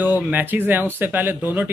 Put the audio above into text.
जो मैचेस हैं उससे पहले दोनों।